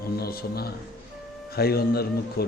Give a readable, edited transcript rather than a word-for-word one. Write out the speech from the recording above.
Ondan sonra hayvanlarımı koruyorum.